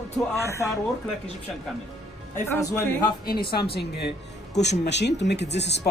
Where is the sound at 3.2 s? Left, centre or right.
Left.